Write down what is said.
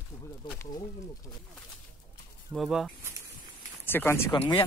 Baba. Chikon chikon muya.